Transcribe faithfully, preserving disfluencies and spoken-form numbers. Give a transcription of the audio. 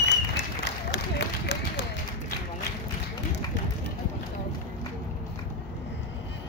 Okay, period.